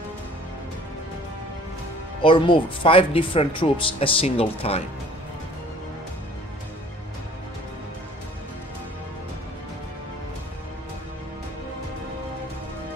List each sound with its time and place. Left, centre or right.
2.2 s speech: centre